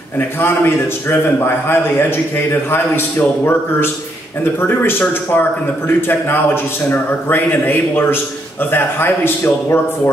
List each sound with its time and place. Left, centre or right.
0.4 s a man's voice: left